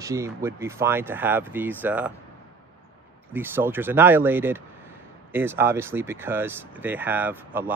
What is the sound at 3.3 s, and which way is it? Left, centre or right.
Speech, centre.